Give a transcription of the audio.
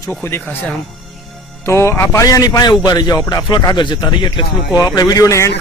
ચોખ્ખું દેખાશે આમ. તો આ પાળિયાની પાસે ઊભા રહી જાઓ, આપણે થોડાક આગળ જતા રહીએ એટલે થોડુંક આપણે વિડીયોને એન્ડ.